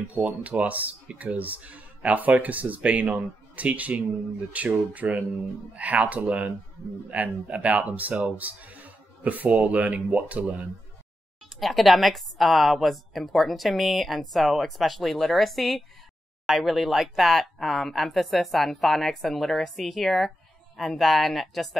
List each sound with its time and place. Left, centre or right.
0.1 s speech: right
11.6 s speech: centre